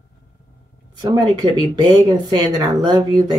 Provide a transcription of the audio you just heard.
Somebody could be begging, saying that I love you. They